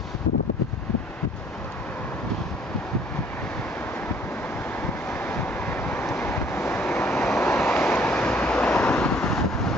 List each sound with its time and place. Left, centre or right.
5.2 s vehicle: left
6.1 s waves: left
7.9 s vehicle: centre